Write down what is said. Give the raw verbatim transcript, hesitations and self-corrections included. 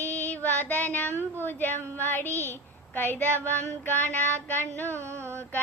വദനം ഭുജം വടി കൈതവം കാണാ കണ്ണു.